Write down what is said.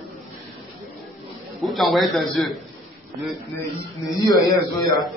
Où tu as envoyé tes yeux? Ne.